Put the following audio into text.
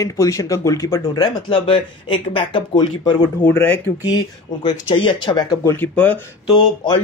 Position का goalkeeper ढूंढ रहा है, मतलब एक बैकअप गोलकीपर वो ढूंढ रहा है क्योंकि उनको एक चाहिए अच्छा बैकअप गोलकीपर। तो।